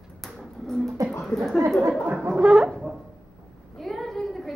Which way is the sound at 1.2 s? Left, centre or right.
Centre.